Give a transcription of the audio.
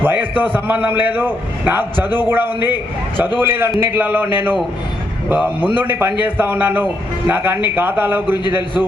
వయసుతో సంబంధం లేదు, నాకు చదువు కూడా ఉంది. చదువు లేదు అన్నిట్లలో నేను ముందుండి పనిచేస్తూ ఉన్నాను. నాకు అన్ని ఖాతాల గురించి తెలుసు.